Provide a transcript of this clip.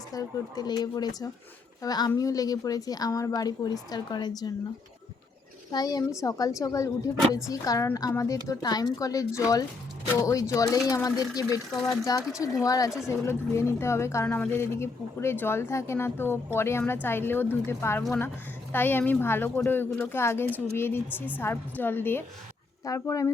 পরিষ্কার করতে লেগে পড়েছ, তবে আমিও লেগে পড়েছি আমার বাড়ি পরিষ্কার করার জন্য। তাই আমি সকাল সকাল উঠে পড়েছি, কারণ আমাদের তো টাইম কলের জল, তো ওই জলেই আমাদেরকে বেড কভার যা কিছু ধোয়ার আছে সেগুলো ধুয়ে নিতে হবে, কারণ আমাদের এদিকে পুকুরে জল থাকে না, তো পরে আমরা চাইলেও ধুতে পারবো না। তাই আমি ভালো করে ওইগুলোকে আগে চুবিয়ে দিচ্ছি সার্ফ জল দিয়ে। তারপর আমি।